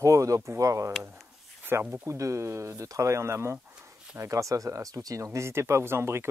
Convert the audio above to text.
Pro doit pouvoir faire beaucoup de travail en amont grâce à cet outil. Donc n'hésitez pas à vous en bricoler.